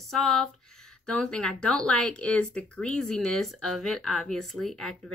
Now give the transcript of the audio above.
Soft. The only thing I don't like is the greasiness of it, obviously.